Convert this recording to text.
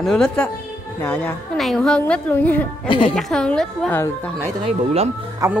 Nửa lít á. Nè nha. Cái này còn hơn lít luôn nha. Em nghĩ chắc hơn lít quá. Ừ, tao nãy tao thấy bự lắm. Ông.